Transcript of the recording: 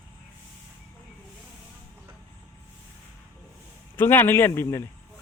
ฝึกงานในเรียนบิมเนี่ยนี่